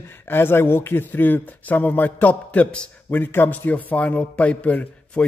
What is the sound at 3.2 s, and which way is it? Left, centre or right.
A man's voice, left.